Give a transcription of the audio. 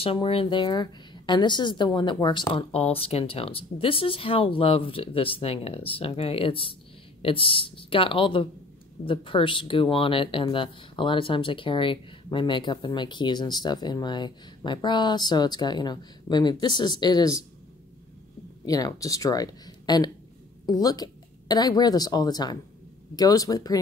Somewhere in there. And this is the one that works on all skin tones. This is how loved this thing is, okay? It's got all the purse goo on it, and a lot of times I carry my makeup and my keys and stuff in my bra, so it's got, you know, I mean, it is, you know, destroyed. And look, and I wear this all the time. Goes with pretty